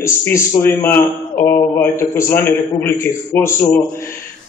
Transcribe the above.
Spiskovima takozvane Republike Kosovo.